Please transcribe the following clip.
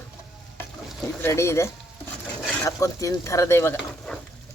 ಇದು ರೆಡಿ ಇದೆ, ಹಾಕ್ಕೊಂಡು ತಿಂತಾರದೆ ಇವಾಗ.